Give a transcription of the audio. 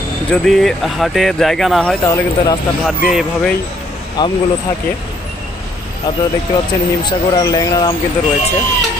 যদি হাটে জায়গা না হয় তাহলে কিন্তু রাস্তার ধার দিয়ে এভাবেই আমগুলো থাকে। আপনারা দেখতে পাচ্ছেন হিমসাগর আর ল্যাংড়ার আম কিন্তু রয়েছে।